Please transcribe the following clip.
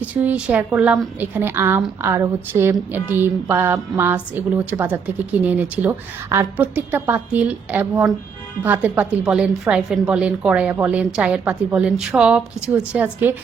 কিছুই শেয়ার করলাম। এখানে আম আর হচ্ছে ডিম বা মাছ এগুলো হচ্ছে বাজার থেকে কিনে এনেছিল। আর প্রত্যেকটা পাতিল এবং ভাতের পাতিল বলেন, ফ্রাই প্যান বলেন, কড়াইয়া বলেন, চায়ের পাতিল বলেন, সব কিছু হচ্ছে আজকে।